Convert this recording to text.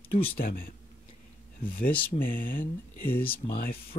دوستمه. This man is my friend.